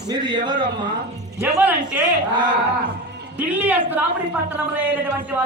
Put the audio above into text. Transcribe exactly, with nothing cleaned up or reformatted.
మీరు ఎవరమ్మా? ఎవరంటే ఢిల్లీ అస్త్రాపురి పట్టణంలో అయినటువంటి.